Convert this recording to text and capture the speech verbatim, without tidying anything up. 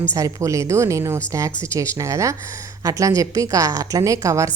సరిపోలేదు, నేను స్నాక్స్ చేసిన కదా అట్లా అని చెప్పి అట్లనే కవర్స్.